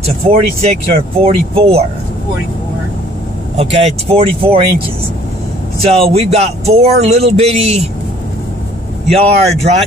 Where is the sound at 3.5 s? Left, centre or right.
Right.